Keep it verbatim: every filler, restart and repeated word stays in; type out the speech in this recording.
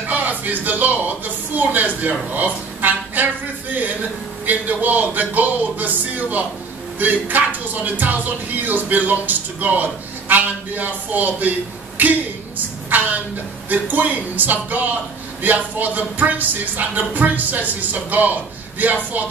Earth is the Lord, the fullness thereof, and everything in the world, the gold, the silver, the cattle on the thousand hills belongs to God. And they are for the kings and the queens of God. They are for the princes and the princesses of God. They are for